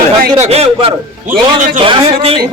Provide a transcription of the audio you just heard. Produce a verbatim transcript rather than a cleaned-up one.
એ ઉભા રહો. જો જ્યાં સુધી.